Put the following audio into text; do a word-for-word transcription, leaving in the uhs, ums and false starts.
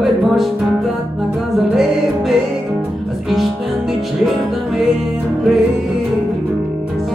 Hogy most mutatnak, az elég még, az Isten dicsértem én rész.